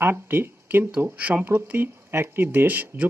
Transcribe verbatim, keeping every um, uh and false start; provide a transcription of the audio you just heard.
আটটি, কিন্তু সম্প্রতি একটি দেশ।